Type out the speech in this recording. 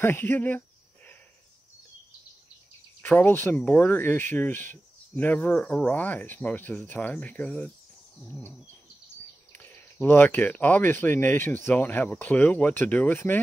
You know, troublesome border issues never arise most of the time because look it, obviously nations don't have a clue what to do with me.